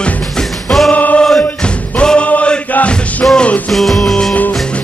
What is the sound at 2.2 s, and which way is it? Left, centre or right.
Music, left.